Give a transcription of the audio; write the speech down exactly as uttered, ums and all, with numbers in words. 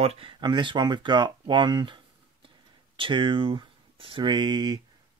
And this one we've got one, two, three,